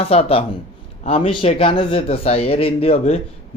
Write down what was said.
চাতা হুঁ, আমি সেখানে যেতে চাই। এর হিন্দি হবে।